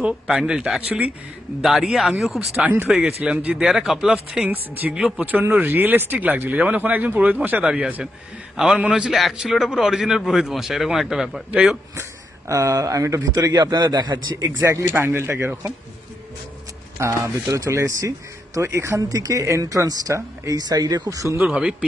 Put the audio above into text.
প্যান্ডেলটা অ্যাকচুয়ালি দাঁড়িয়ে আমিও খুব স্টান্ট হয়ে গেছিলাম যে there are couple of things যেগুলো প্রচন্ড রিয়েলিস্টিক লাগছিল। যেমন ওখানে একজন পুরোহিত মশাই দাঁড়িয়ে আছেন, আমার মনে হয়েছিল অ্যাকচুয়ালি ওটা পুরো অরিজিনাল পুরোহিত মশাই, এরকম একটা ব্যাপার। যাই হোক, আমি একটু ভিতরে গিয়ে আপনাদের দেখাচ্ছি এক্স্যাক্টলি প্যান্ডেলটা কিরকম। ভিতরে চলে এসেছি। তো এখান থেকে এন্ট্রান্সটা এই সাইডে খুব সুন্দরভাবে।